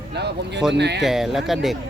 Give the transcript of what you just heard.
คนแก่แล้วก็เด็ก